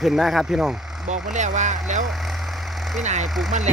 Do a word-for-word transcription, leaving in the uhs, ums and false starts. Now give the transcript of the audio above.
ขึ้นนะครับพี่น้อง บอกมาแล้วว่าแล้ว พี่นายปลูกมันแล้ว